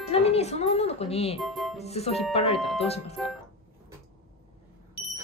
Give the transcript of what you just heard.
ちなみにその女の子に裾引っ張られたらどうしますか？